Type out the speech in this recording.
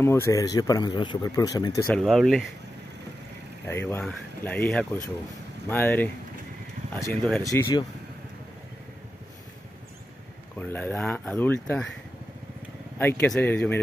Ejercicio para mantener nuestro cuerpo nuestra mente saludable. Ahí va la hija con su madre haciendo ejercicio con la edad adulta. Hay que hacer ejercicio. Mire.